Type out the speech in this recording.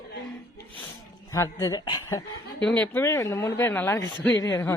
அடுத்தது இவங்க எப்பவுமே இந்த மூணு பேர் நல்லா இருக்கு சொல்லிட்டு.